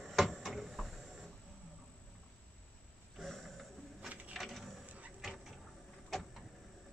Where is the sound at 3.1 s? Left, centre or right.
Centre.